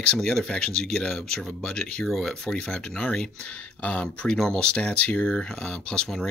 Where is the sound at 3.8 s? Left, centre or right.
Left.